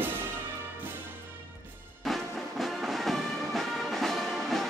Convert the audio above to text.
(no speech)